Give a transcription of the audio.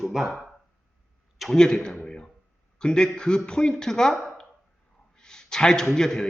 정리가 된다는 거예요. 근데 그 포인트가 잘 정리가 되어.